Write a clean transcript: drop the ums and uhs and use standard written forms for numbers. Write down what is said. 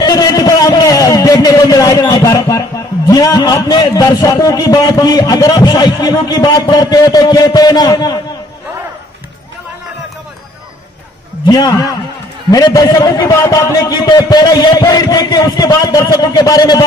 को हमने देखने को मिला है यहाँ पर। जी हाँ, आपने दर्शकों की बात की, अगर आप शायकीनों की बात करते हो तो कहते हैं ना। जी हाँ, मेरे दर्शकों की बात आपने की तो पहले ये पॉइंट देखते हैं, उसके बाद दर्शकों के बारे में।